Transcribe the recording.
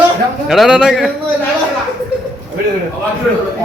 എടാ എടാ, എടാ.